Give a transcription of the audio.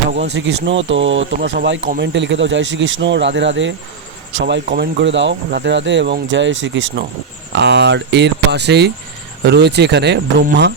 ভগবান শ্রীকৃষ্ণ। তো তোমরা সবাই কমেন্টে লিখে দাও জয় শ্রীকৃষ্ণ, রাধে রাধে। সবাই কমেন্ট করে দাও রাধে রাধে এবং জয় শ্রীকৃষ্ণ। আর এর পাশেই রয়েছে এখানে ব্রহ্মা।